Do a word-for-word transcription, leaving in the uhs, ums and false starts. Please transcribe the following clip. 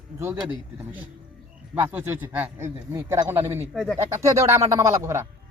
জল দিয়ে দিই তুই তুমি। বাস হয়েছে হয়েছে, হ্যাঁ এই যে নি কেরা কোনটা নিবি নি। এই দেখ। একটা থে দে, ওটা আমার নামা লাগবে।